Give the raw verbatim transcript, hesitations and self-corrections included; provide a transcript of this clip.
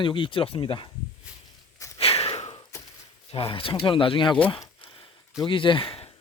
여기 입질 없습니다. 자, 청소는 나중에 하고, 여기 이제.